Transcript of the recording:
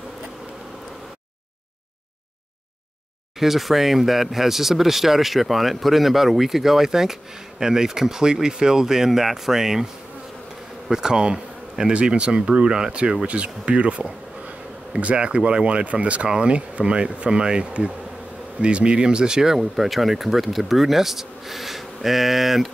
Here's a frame that has just a bit of starter strip on it, put in about a week ago, I think, and they've completely filled in that frame with comb. And there's even some brood on it too, which is beautiful. Exactly what I wanted from this colony, from these mediums this year. We're trying to convert them to brood nests. And